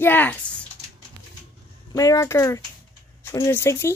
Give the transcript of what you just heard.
Yes! My record. 260.